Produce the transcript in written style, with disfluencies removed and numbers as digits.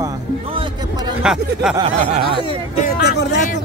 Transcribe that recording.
No, es que para no. ¿Te acordás?